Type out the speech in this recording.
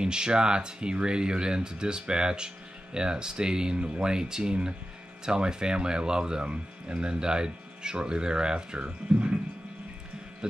Shot, he radioed in to dispatch, stating 118, tell my family I love them, and then died shortly thereafter. The